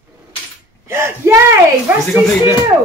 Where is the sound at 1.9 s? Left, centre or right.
Right.